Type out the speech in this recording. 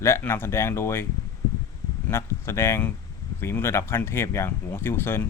และนำแสดงโดย นักแสดงฝีมือระดับขั้นเทพอย่างหวงซิวเซิน